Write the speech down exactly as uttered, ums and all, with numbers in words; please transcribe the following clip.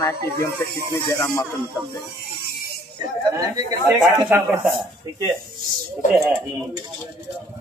है कि E V M से कितनी देर हम मत निकलते हैं। सरकार का काम कैसा है? ठीक है, ठीक है।